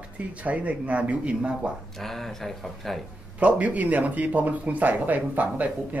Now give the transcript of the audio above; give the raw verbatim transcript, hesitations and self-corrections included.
ที่ใช้ในงาน built-in มากกว่า อ่าใช่ครับใช่ เพราะ built-in เนี่ยบางทีพอมันคุณใส่เข้าไปคุณฝังเข้าไปปุ๊บเนี่ย